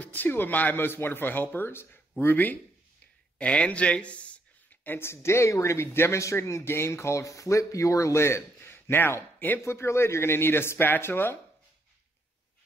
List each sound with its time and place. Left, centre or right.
0.0 s speech: left
4.8 s speech: left
9.7 s speech: left